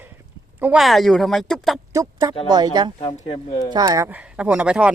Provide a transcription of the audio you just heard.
ก็ว่าอยู่ทำไมจุ๊บจับจุ๊บจับบ่อยจัง ทำเค็มเลย ใช่ครับถ้าผมเอาไปทอด